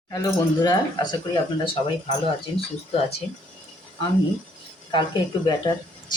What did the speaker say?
Hello বন্ধুরা, আশা করি আপনারা সবাই ভালো আছেন, সুস্থ আছেন। আমি কালকে একটু ব্যাটার।